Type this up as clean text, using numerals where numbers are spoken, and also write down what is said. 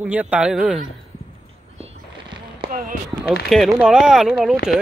Kub hnyiab tag li. Ok, lub no na, lub no lub tseem.